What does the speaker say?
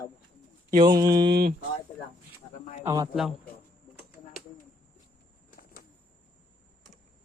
Yung Oh, ito lang. Para angat lang. Buksan natin yun.